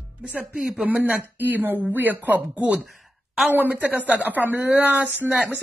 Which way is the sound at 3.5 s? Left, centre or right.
Right.